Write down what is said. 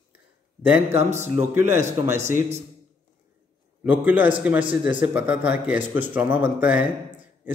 Then comes locular ascomycetes. Locular ascomycetes जैसे पता था कि एस्कोस्ट्रोमा बनता है।